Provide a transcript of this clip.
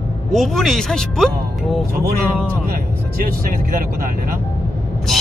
5분이 30분? 오, 그렇구나. 저번에는 장난 아니었어. 지하주차장에서 기다렸거든, 알레랑.